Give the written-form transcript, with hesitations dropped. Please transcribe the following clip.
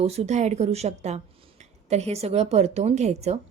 तोसुद्धा ॲड करू शकता. तर हे सगळं परतवून घ्यायचं.